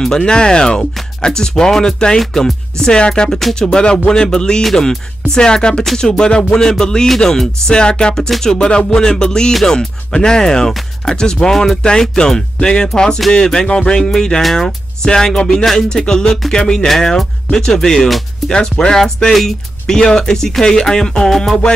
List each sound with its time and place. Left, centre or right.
0.0 s speech: centre
3.3 s music: centre
3.5 s music: centre
5.9 s speech: centre
8.3 s music: centre
9.7 s speech: centre
11.1 s music: centre
13.3 s speech: centre
18.5 s music: centre
19.3 s speech: centre